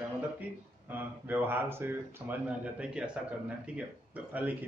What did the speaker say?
मतलब कि व्यवहार से समझ में आ जाता है कि ऐसा करना है, ठीक है। तो अलिखित।